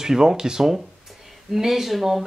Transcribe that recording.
Suivants qui sont... Mais je m'en